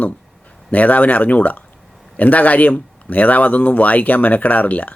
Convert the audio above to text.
നേതാവിന് അറിഞ്ഞുകൂടാ. എന്താ കാര്യം? നേതാവ് അതൊന്നും വായിക്കാൻ മെനക്കെടാറില്ല.